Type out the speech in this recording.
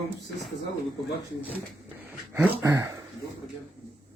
Вам все сказали, ви побачили всіх. Добре, дякую.